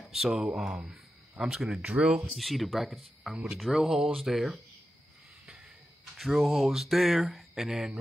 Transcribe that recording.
So I'm just gonna drill. You see the brackets? I'm gonna drill holes there, drill holes there, and then